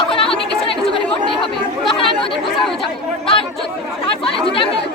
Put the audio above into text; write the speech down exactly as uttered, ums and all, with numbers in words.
তখন আমাকে কিছু না কিছু করে মরতেই হবে, তখন আমি ওদের বোঝা হয়ে যাবো। তার তারপরে যদি আমি।